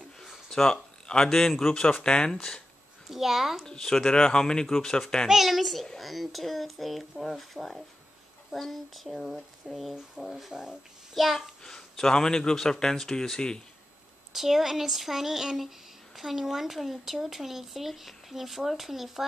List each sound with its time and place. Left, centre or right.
0.2 s a sound: centre
1.7 s speech: centre
3.1 s a child's voice: centre
3.6 s a child's voice: centre
5.3 s speech: centre
10.5 s a child's voice: centre
11.1 s a child's voice: centre
14.3 s speech: centre